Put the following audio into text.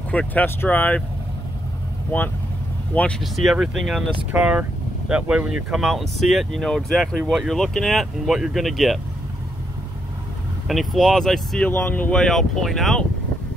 Quick test drive. Want you to see everything on this car. That way when you come out and see it, you know exactly what you're looking at and what you're going to get. Any flaws I see along the way, I'll point out.